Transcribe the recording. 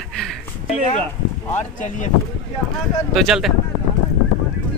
और चलिए तो चलते।